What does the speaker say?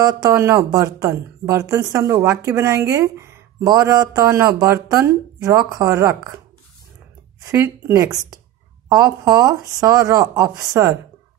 त न बर्तन, बर्तन से हम लोग वाक्य बनाएंगे। ब र त न बर्तन, रख रख। फिर नेक्स्ट अ फ स र अफसर।